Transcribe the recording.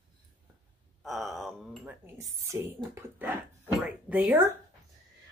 Let me see. We'll put that right there.